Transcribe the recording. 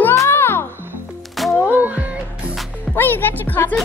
Wow. Oh. Wait, you got your copy? It's a